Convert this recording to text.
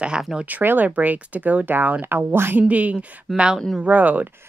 I have no trailer brakes to go down a winding mountain road.